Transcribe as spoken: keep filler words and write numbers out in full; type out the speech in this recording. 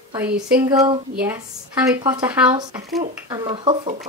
Are you single? Yes. Harry Potter house? I think I'm a Hufflepuff.